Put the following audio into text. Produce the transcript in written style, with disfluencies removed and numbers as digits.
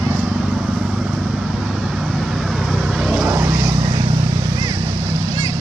(no speech)